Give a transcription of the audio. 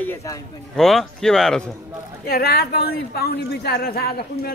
हो, के भएर छ? ए रात पाउने विचार रहेछ आज। कुन।